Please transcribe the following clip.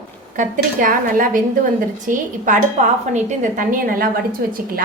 கத்திரிக்காய் நல்லா வெந்து வந்துருச்சு. இப்போ அடுப்பு ஆஃப் பண்ணிவிட்டு இந்த தண்ணியை நல்லா வடித்து வச்சுக்கலாம்.